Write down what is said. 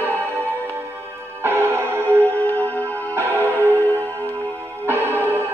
(no speech)